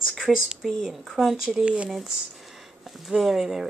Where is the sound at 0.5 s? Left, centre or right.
Centre.